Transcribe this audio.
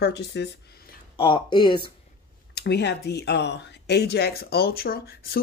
Purchases is we have the Ajax Ultra.